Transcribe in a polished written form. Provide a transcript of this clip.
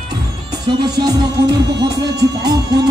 Şabaşa Emrah Konur bo xatirê Çit'an Konur.